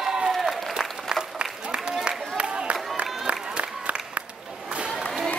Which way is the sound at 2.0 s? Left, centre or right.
Right.